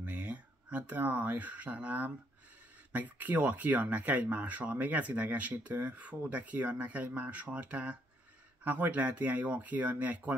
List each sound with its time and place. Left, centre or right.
0.0 s speech: centre